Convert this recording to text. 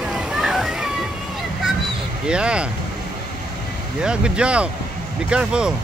Yeah. Yeah, good job. Be careful.